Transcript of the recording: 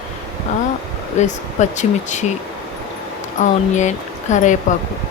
పచ్చిమిర్చి, ఆనియన్, కరివేపాకు.